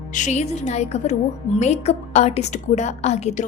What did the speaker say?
ಶ್ರೀಧರ್ ನಾಯಕ್ ಅವರು makeup artist ಕೂಡ ಆಗಿದ್ರು.